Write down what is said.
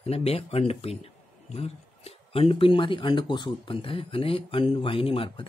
અને બે અંડપિંડ, બરાબર. અંડપિંડમાંથી અંડકોષો ઉત્પન્ન થાય અને અંડવાહિની મારફતે.